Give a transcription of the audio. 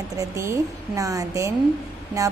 मात्रा दे, ना then, ना।